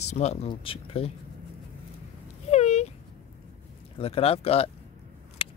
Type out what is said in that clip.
Smart little chickpea. Look what I've got.